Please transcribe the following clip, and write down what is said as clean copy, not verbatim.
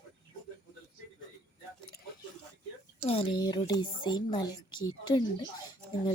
ഞാൻ ഈ ഒരു ഡിസൈൻ നൽകിയിട്ടുണ്ട്. നിങ്ങൾ.